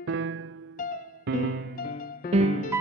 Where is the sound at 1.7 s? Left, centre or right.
Left.